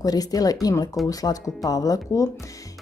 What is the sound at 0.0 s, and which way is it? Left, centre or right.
Speech, left.